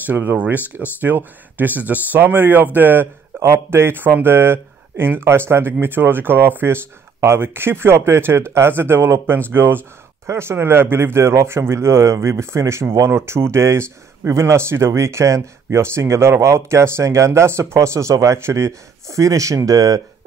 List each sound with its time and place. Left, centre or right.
0.0 s speech: right
3.3 s speech: right